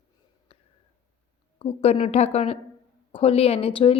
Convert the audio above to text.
કુકરનું ઢાંકણ ખોલી અને જોઈ.